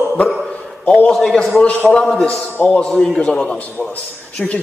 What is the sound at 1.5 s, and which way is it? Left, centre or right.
Speech, left.